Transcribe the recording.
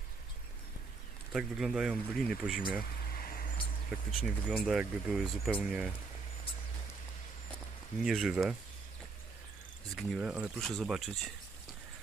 Tak wyglądają byliny po zimie. Praktycznie wygląda, jakby były zupełnie nieżywe, zgniłe, ale proszę zobaczyć.